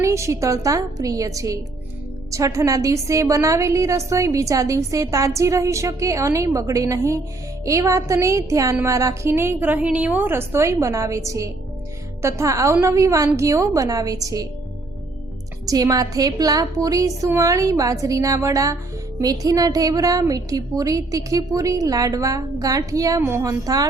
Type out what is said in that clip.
શીતળતા પ્રિય છે. છઠના દિવસે બનાવેલી રસોઈ બીજા દિવસે તાજી રહી શકે અને બગડે નહીં એ વાતને ધ્યાનમાં રાખીને ગૃહિણીઓ રસોઈ બનાવે છે તથા અવનવી વાનગીઓ બનાવે છે, જેમાં થેપલા, પૂરી, સુવાળી, બાજરીના વડા, મેથીના ઢેબરા, મીઠી પૂરી, તીખી પૂરી, લાડવા, ગાંઠિયા, મોહનથાળ.